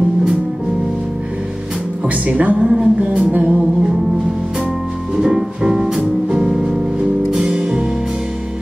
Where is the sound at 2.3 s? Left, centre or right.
Right.